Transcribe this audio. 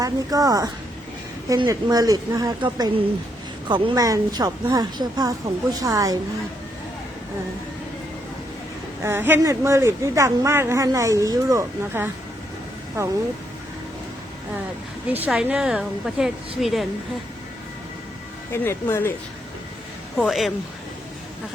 นี่ก็ Hennes Mauritz นะคะ ก็เป็นของ man shop นะคะเสื้อผ้าของผู้ชายนะคะ Hennes Mauritz ที่ดังมากนะคะในยุโรปนะคะ ของ ดีไซเนอร์ของประเทศสวีเดน Hennes Mauritz H&M.